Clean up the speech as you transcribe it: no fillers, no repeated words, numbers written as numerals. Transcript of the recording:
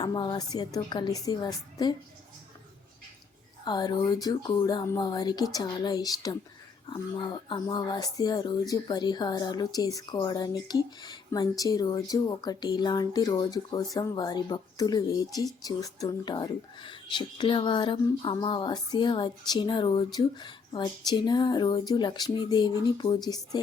అమావాస్యతో కలిసి వస్తే ఆ రోజు కూడా అమ్మవారికి చాలా ఇష్టం. అమావాస్య రోజు పరిహారాలు చేసుకోవడానికి మంచి రోజు ఒకటి. ఇలాంటి రోజు కోసం వారి భక్తులు వేచి చూస్తుంటారు. శుక్రవారం అమావాస్య వచ్చిన రోజు లక్ష్మీదేవిని పూజిస్తే.